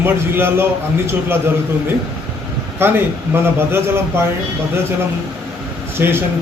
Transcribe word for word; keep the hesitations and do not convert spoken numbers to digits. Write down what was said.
ఉమ్మడి జిల్లాలో అన్ని చోట్ల జరుగుతుంది. కానీ మన భద్రాచలం పాయింట్, భద్రాచలం స్టేషన్.